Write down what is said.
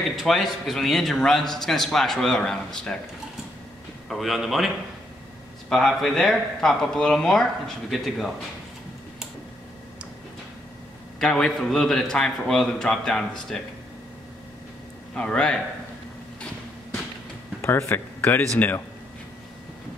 It twice because when the engine runs, it's going to splash oil around on the stick. Are we on the money? It's about halfway there. Top up a little more and should be good to go. Got to wait for a little bit of time for oil to drop down to the stick. All right. Perfect. Good as new.